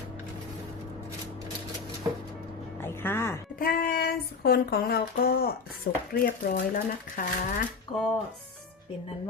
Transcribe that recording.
ไปค่ะแทนสโคนของเราก็สุกเรียบร้อยแล้วนะคะ ก็ เป็นนั้น